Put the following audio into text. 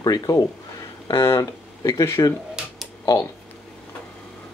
Pretty cool. And ignition on.